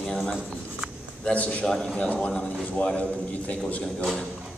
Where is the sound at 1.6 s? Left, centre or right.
Centre.